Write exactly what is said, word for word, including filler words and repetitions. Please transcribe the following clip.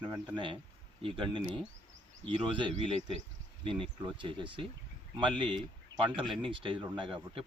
వెంటనే ఈ గండిని ఈరోజే వీలైతే దీన్ని క్లోజ్ చేసేసి, మళ్ళీ పంటలు ఎండింగ్ స్టేజ్లో ఉన్నాయి కాబట్టి.